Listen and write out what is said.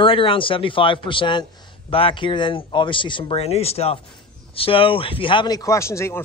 Right around 75% back here, then obviously some brand new stuff. So if you have any questions, 814.